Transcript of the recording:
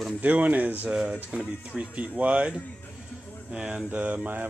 What I'm doing is it's going to be 3 feet wide, and I have